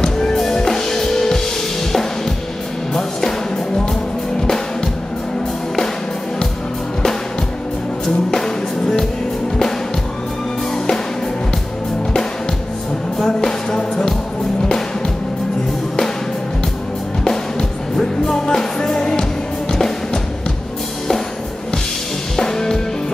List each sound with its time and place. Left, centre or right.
0.0 s music: centre
2.9 s music: centre
8.3 s music: centre
13.2 s music: centre
17.2 s music: centre
22.4 s music: centre